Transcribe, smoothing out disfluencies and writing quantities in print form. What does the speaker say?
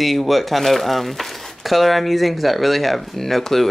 See what kind of color I'm using, because I really have no clue.